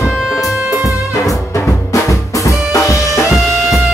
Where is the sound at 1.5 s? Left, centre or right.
Left.